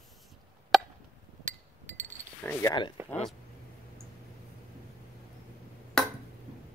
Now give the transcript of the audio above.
I got it.